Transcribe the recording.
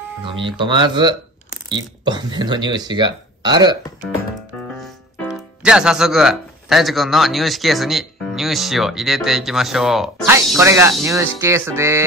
飲み込まず、1本目の乳歯がある。じゃあ早速、太一くんの乳歯ケースに乳歯を入れていきましょう。はい、これが乳歯ケースで